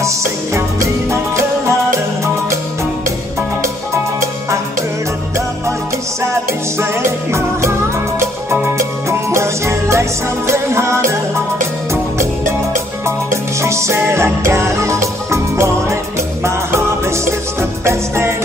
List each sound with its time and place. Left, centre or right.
0.6 s music: right
6.8 s music: right
8.7 s music: right
13.0 s music: right